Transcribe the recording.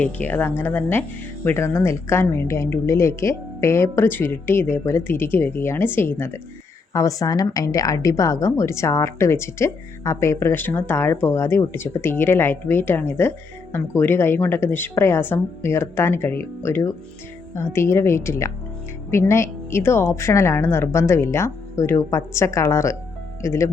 അതങ്ങനെ തന്നെ വിടർന്ന് നിൽക്കാൻ വേണ്ടി അതിന്റെ ഉള്ളിലേക്ക് പേപ്പർ ചുരുട്ടി ഇതേപോലെ തിരികെ വെക്കുകയാണ് ചെയ്യുന്നത്. അവസാനം അതിന്റെ അടിഭാഗം ഒരു ചാർട്ട് വെച്ചിട്ട് ആ പേപ്പർ കഷ്ണങ്ങൾ താഴെ പോകാതെ ഒട്ടിച്ചു. അപ്പോൾ തീരെ ലൈറ്റ് വെയിറ്റ് ആണിത്. നമുക്ക് ഒരു കൈ കൊണ്ടൊക്കെ നിഷ്പ്രയാസം ഉയർത്താൻ കഴിയും. ഒരു തീരെ വെയിറ്റില്ല. പിന്നെ ഇത് ഓപ്ഷണലാണ്, നിർബന്ധമില്ല. ഒരു പച്ച കളറ് ഇതിൽ.